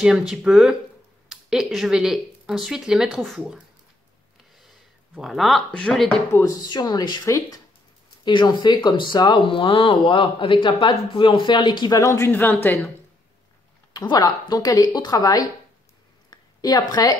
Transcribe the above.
Un petit peu et je vais ensuite les mettre au four. Voilà, je les dépose sur mon lèche-frite et j'en fais comme ça au moins, wow, avec la pâte vous pouvez en faire l'équivalent d'une vingtaine. Voilà, donc elle est au travail. Et après,